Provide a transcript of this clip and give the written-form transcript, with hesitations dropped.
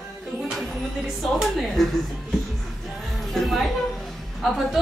Как будто бы мы нарисованные. Нормально? А потом.